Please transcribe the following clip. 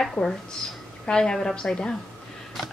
Backwards. You probably have it upside down.